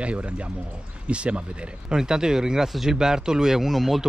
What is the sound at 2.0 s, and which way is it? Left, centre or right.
Speech, centre.